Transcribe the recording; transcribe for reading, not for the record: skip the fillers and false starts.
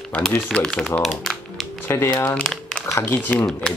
만질 수가 있어서 최대한 각이 진.